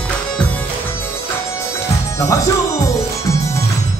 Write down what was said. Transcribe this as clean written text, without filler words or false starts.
자, 박수!